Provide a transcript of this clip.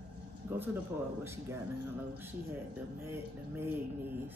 Go to the part where she got down low. She had the magnets.